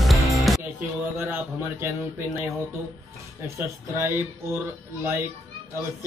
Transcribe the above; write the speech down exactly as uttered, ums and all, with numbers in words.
कैसे हो? अगर आप हमारे चैनल पे नए हो तो सब्सक्राइब और लाइक अवश्य।